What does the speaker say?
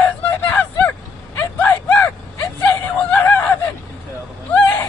Is my master, and Piper and Sadie will go to heaven. Please.